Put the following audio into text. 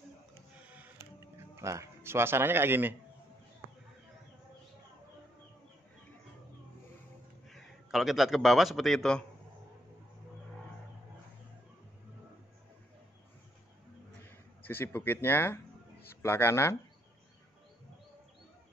Nah, suasananya kayak gini. Kalau kita lihat ke bawah seperti itu. Sisi bukitnya sebelah kanan.